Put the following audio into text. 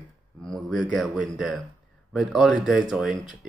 We will get a win there. But all the dates are